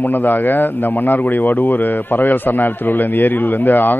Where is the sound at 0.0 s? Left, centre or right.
Left.